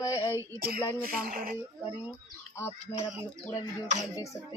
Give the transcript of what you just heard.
मैं YouTube line में काम कर रही हूँ। आप मेरा पूरा वीडियो उठा के देख सकते हैं।